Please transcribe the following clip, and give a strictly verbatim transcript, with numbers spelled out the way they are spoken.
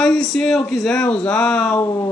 Mas e se eu quiser usar o